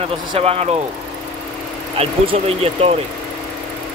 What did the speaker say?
Entonces se van al pulso de inyectores.